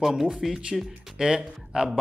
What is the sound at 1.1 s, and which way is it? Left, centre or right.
Speech, centre.